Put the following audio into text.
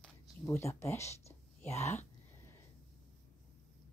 In Budapest, ja.